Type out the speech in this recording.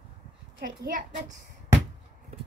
Okay, here, let's.